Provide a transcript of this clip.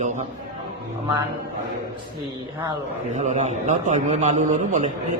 โลครับ ประมาณ4-5 โล 4-5 โลได้เราต่อยมวยมารวมๆทั้งหมดเลยนี่